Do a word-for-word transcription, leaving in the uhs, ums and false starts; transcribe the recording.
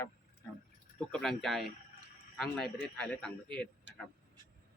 ครับ ทุกกำลังใจ ทั้งในประเทศไทยและต่างประเทศนะครับ